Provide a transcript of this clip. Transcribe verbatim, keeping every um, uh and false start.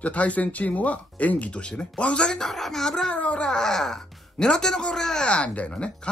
じゃあ対戦チームは演技としてね、おい、ふざけんな、おら、お前危ないよ、おら、狙ってんのか、おらみたいなね。